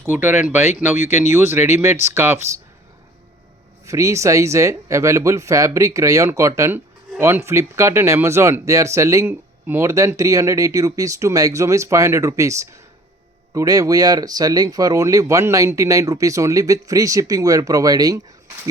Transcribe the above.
Scooter and bike. Now you can use ready-made scarves. Free size है available, fabric rayon cotton. On Flipkart and Amazon they are selling more than 380 rupees to maximum is 500 rupees. Today we are selling for only 199 rupees only with free shipping we are providing.